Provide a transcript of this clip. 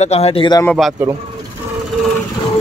कहाँ है ठेकेदार, मैं बात करूँ।